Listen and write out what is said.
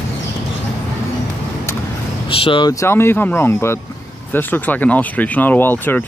So tell me if I'm wrong, but this looks like an ostrich, not a wild turkey.